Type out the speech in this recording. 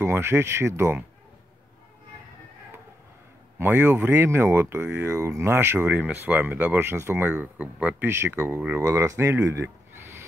Сумасшедший дом. Мое время, вот наше время с вами, да, большинство моих подписчиков уже возрастные люди.